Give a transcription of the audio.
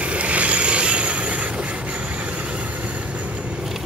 (no speech)